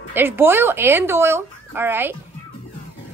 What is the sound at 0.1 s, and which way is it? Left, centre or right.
Speech, centre.